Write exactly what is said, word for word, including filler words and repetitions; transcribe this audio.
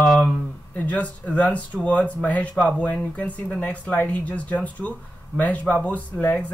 Um, it just runs towards Mahesh Babu, and you can see in the next slide he just jumps to Mahesh Babu's legs.